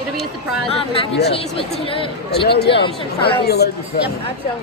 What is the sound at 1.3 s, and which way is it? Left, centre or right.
Speech, centre.